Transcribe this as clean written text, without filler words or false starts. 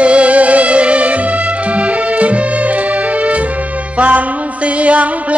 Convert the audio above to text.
ฟังเสียงเพ